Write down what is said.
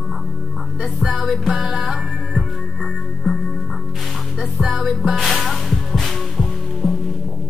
That's how we ball out. That's how we ball out.